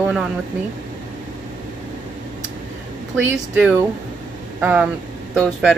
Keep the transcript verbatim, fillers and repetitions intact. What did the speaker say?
Going on with me. Please do um, those veterans.